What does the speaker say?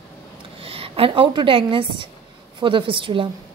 And how to diagnose for the fistula?